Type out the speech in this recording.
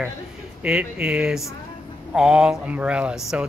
It is all umbrellas. So